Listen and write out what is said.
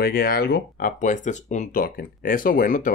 Juegue algo, apuestes un token. Eso, bueno, te